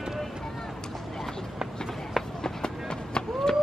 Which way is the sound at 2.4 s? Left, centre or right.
Left.